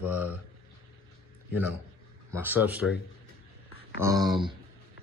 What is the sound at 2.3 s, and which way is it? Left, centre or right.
Speech, centre.